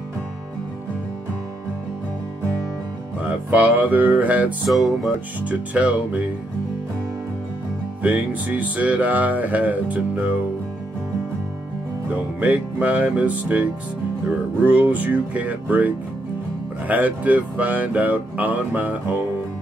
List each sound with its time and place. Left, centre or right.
3.2 s speech: centre
4.6 s music: centre
5.4 s speech: centre
8.0 s speech: centre
12.4 s speech: centre